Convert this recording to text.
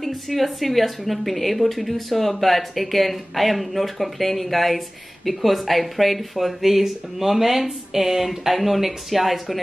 Serious, serious, we've not been able to do so, but again, I am not complaining, guys, because I prayed for these moments and I know next year is going to